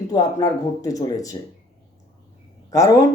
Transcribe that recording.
কিন্তু আপনার ঘটতে চলেছে। কারণ।